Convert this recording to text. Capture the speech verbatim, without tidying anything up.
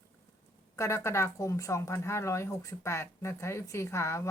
กรกฎาคม สองพันห้าร้อยหกสิบแปด นะคะ FC ค่ะ